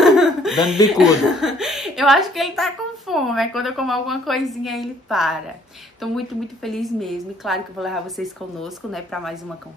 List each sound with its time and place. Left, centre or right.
0.0 s laughter: centre
0.9 s a woman's voice: centre